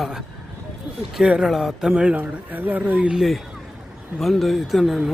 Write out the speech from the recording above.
ಕೇರಳ, ತಮಿಳ್ನಾಡು ಎಲ್ಲರೂ ಇಲ್ಲಿ ಬಂದು ಇದನ್ನು.